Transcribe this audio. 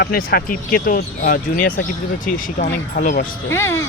আপনি সাকিবকে তো, জুনিয়র সাকিবকে তো শিখা অনেক ভালোবাসতো। হ্যাঁ।